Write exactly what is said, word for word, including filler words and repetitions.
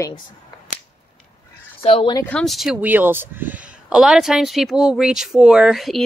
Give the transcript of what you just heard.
Things. So when it comes to wheels, a lot of times people will reach for